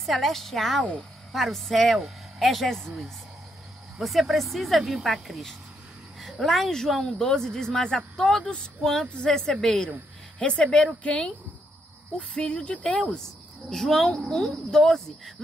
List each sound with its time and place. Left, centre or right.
0.0 s speech: centre
13.7 s speech: centre